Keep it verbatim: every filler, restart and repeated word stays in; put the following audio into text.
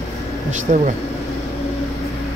İşte bu.